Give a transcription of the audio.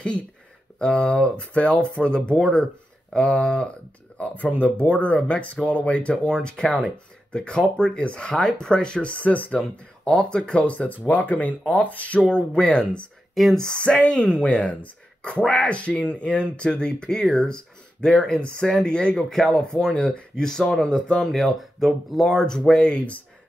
Heat fell for the border, from the border of Mexico all the way to Orange County. The culprit is high pressure system off the coast that's welcoming offshore winds, insane winds, crashing into the piers there in San Diego, California. You saw it on the thumbnail, the large waves.